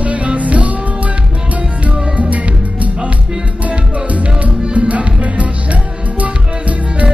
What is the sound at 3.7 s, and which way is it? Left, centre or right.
Music, right.